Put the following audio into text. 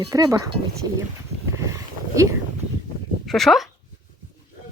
Треба мити її. І що?